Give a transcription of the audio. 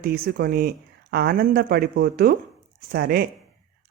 తీసుకొని ఆనందపడిపోతూ, సరే.